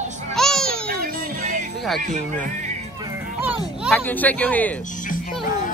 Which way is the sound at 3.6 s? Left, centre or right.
Centre.